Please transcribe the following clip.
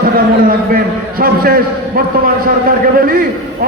কথাটা মনে রাখবেন। সবশেষ বর্তমান সরকারকে বলি।